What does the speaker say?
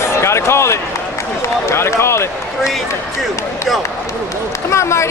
Gotta call it. Gotta call it. 3, 2, go. Come on, Marty.